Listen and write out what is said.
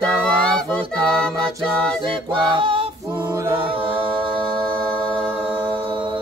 Atawafuta machozi kwa furaha.